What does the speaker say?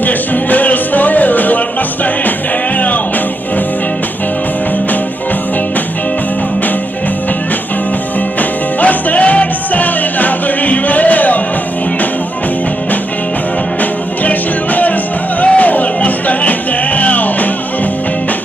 Guess you better slow that Mustang down. Mustang Sally now, baby. Guess you better slow that Mustang down.